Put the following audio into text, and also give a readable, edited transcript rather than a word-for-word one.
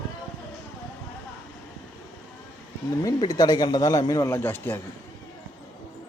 இந்த மீன்பிடி தடை கண்டதால் மீன் வளம் ஜாஸ்தியாக இருக்குது.